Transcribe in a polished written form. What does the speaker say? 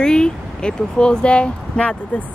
April Fool's Day. Not that this is